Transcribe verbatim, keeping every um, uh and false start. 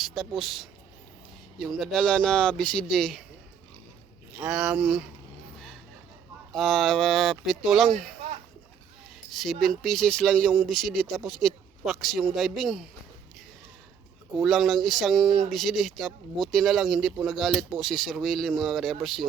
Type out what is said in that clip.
Tapos yung nadala na B C D, um, uh, pito lang, seven pieces lang yung B C D, tapos eight packs yung diving. Kulang ng isang B C D. Tap, buti na lang hindi po nagalit po si Sir Willie, mga ka-divers.